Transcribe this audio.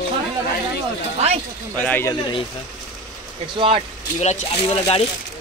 Price अभी नहीं है। 108। ये वाला चाबी वाला गाड़ी।